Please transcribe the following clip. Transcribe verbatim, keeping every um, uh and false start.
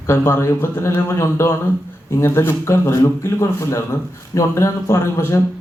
കാരണം പറയുമ്പോൾ തന്നെ ഞൊണ്ടമാണ്, ഇങ്ങനത്തെ ലുക്കാന്ന് പറയും. ലുക്കിൽ കുഴപ്പമില്ലായിരുന്നു, ഞൊണ്ടനാന്ന് പറയും. പക്ഷെ.